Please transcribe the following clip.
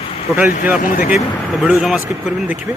Total detail ଆପଣଙ୍କୁ ଦେଖେଇବି, ତ ଭିଡ଼ିଓ ଜମା ସ୍କିପ୍ କରିବେନି, ଦେଖିବେ।